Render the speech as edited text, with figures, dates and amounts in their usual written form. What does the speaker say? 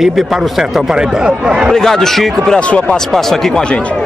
Para o sertão paraibano. Obrigado, Chico, pela sua participação aqui com a gente.